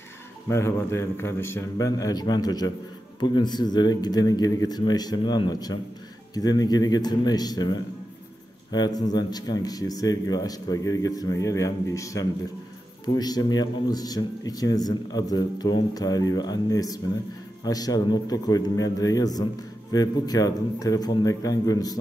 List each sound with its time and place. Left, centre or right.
0.5 s speech: centre